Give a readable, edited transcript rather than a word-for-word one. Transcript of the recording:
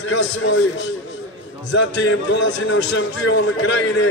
Kasumović. Zatim dolazi nam šampion krajine.